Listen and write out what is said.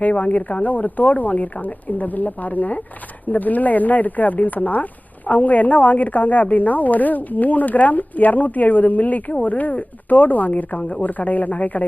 வாங்கியிருக்காங்க, ஒரு தோடு வாங்கியிருக்காங்க. இந்த பில்லை பாருங்க. இந்த பில்லில் என்ன இருக்குது அப்படின்னு சொன்னால், அவங்க என்ன வாங்கியிருக்காங்க அப்படின்னா ஒரு 3 கிராம் 270 மில்லிக்கு ஒரு தோடு வாங்கியிருக்காங்க ஒரு கடையில், நகை.